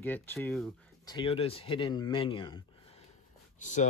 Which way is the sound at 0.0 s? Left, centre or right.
Centre.